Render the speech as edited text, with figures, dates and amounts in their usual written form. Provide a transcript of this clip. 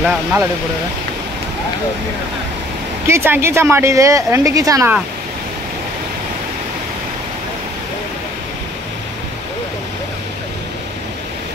மேலே அப்படியே போடுறேன். கீச்சான் கீச்சா மாட்டிது, ரெண்டு கீச்சானா?